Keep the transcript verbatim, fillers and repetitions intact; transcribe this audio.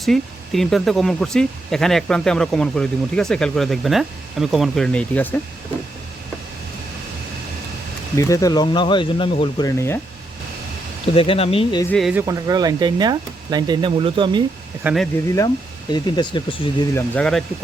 তিন প্রান্তে কমন করছি, এখানে এক প্রান্তে আমরা কমন করে দিব, ঠিক আছে? খেয়াল করে দেখবেন, হ্যাঁ, আমি কমন করে নেই, ঠিক আছে? ভিডিওতে লং না হয় এই জন্য আমি হোল্ড করে নিই, হ্যাঁ। তো দেখেন আমি এই যে এই যে কন্ট্রাক্টরের লাইনটা না লাইনটা না মূলত আমি এখানে দিয়ে দিলাম, এই যে তিনটা সিলেক্টর সুইচ দিয়ে দিলাম। জায়গাটা একটু।